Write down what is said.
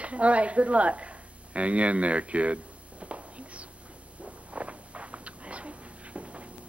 All right, good luck. Hang in there, kid. Thanks. Bye, sweet.